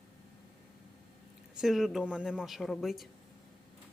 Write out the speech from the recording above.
Сижу дома, нема що робити.